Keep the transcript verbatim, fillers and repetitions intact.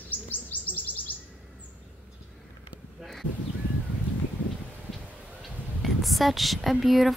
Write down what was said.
It's such a beautiful